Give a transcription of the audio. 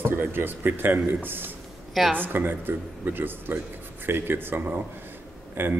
To like just pretend it's connected, but just like fake it somehow. And